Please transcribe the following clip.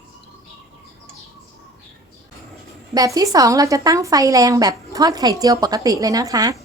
แบบที่2เราจะตั้งไฟแรงแบบทอดไข่เจียวปกติเลยนะคะ